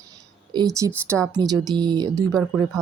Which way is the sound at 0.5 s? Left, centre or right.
Centre.